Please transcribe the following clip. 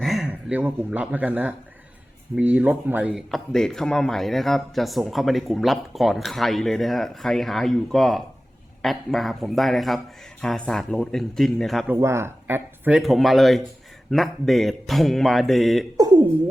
เรียกว่ากลุ่มลับแล้วกันนะ มีรถใหม่อัปเดตเข้ามาใหม่นะครับ จะส่งเข้ามาในกลุ่มลับก่อนใครเลยนะฮะ ใครหาอยู่ก็ add มาหาผมได้นะครับฮาศาสตร์โรดเอนจินนะครับหรือว่า add เฟซผมมาเลยณเดชทงมาเดโอ้โห